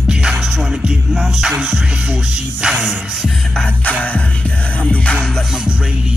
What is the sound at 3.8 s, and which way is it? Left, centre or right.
Music, left.